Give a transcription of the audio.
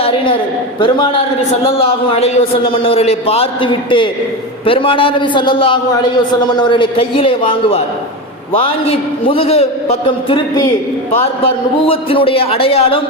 அறிஞர் பெருமானார் நபி ஸல்லல்லாஹு அலைஹி வஸல்லம் அவர்களை பார்த்துவிட்டு பெருமானார் நபி ஸல்லல்லாஹு அலைஹி வஸல்லம் அவர்களை கையிலே வாங்குவார். வாங்கி முதுகு பக்கம் திருப்பி பார்ப்பார். நுபுவத்தினுடைய அடையாளம்.